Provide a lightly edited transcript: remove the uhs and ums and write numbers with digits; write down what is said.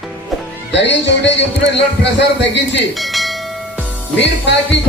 దయచేసి ఒకటే చెప్తున్నా, ఇలాంటి ప్రసారం తగ్గించి మీరు పార్టీ.